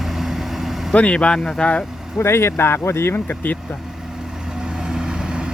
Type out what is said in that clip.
ตัวนี้บานนะถ้าผู้ใดเฮ็ดดากว่าดีมันก็ติดตัว